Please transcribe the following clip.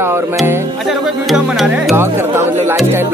और मैं अच्छा रुको, वीडियो हम बना रहे हैं, ब्लॉग करता हूँ, मतलब लाइफस्टाइल।